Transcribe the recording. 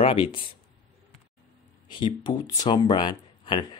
Rabbits. He put some bran and.